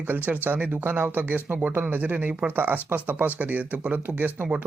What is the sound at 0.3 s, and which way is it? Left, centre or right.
Speech, right.